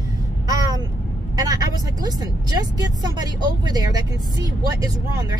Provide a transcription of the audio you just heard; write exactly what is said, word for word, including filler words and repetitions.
Um, and I, I was like, listen, just get somebody over there that can see what is wrong. There